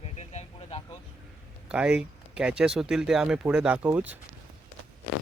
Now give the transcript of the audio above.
भेटेल ते आम्ही पुढे दाखवू. काही कॅचेस होतील ते आम्ही पुढे दाखवूच.